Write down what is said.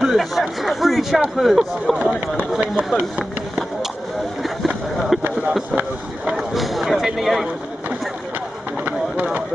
Free chappers! Play my boat. Continue.